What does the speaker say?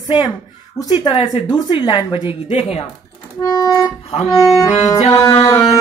Same उसी तरह से दूसरी लाइन बजेगी। देखें आप, हम भी।